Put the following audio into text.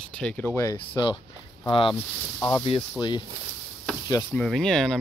Take it away. So obviously just moving in, I'm